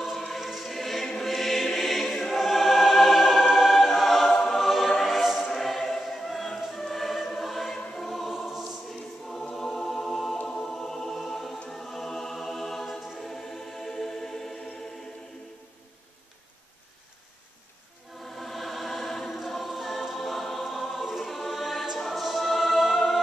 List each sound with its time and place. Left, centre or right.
0.2 s choir: centre
8.0 s music: centre
9.6 s music: centre
10.3 s music: centre
10.6 s music: centre
11.7 s choir: centre
13.3 s music: centre
18.2 s music: centre
19.2 s choir: centre
21.9 s music: centre